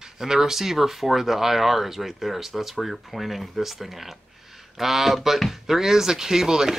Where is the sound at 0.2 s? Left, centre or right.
Centre.